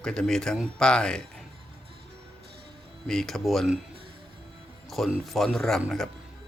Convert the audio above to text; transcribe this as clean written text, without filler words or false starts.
ก็จะมีทั้งป้าย มีขบวน คนฟ้อนรำนะครับ